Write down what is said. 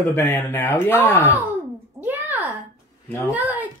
The banana now, yeah. Oh, yeah. No. No,